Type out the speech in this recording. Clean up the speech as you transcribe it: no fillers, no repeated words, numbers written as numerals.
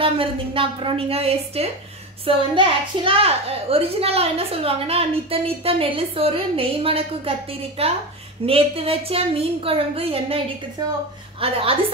இருந்தீங்கன்னா அப்புறம் நீங்கள் வேஸ்ட்டு. ஸோ வந்து ஆக்சுவலாக ஒரிஜினலாக என்ன சொல்லுவாங்கன்னா, நித்த நித்த நெல்லு சோறு, நெய் மணக்கும் கத்திரிக்காய், நேற்று வச்ச மீன் குழம்பு என்ன இடிக்கு. ஸோ அது.